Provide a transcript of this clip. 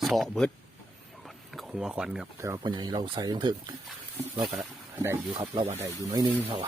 เสาะเบิด หัวขวัญครับ แต่ว่าพ่อใหญ่เราใส่ยังถึง เราก็ได้อยู่ครับ เราว่าได้อยู่หน้อยนึงเราว่า